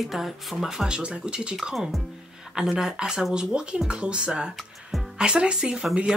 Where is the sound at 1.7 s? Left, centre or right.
Centre.